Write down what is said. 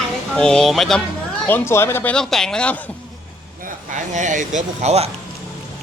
โอ้ไม่จำคนสวยไม่จำเป็นต้องแต่งนะครับ ขายไงไอ้เสือภูเขาอ่ะ